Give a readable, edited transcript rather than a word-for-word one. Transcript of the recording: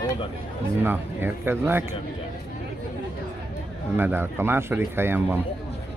Na, érkeznek. Medálka második helyen van.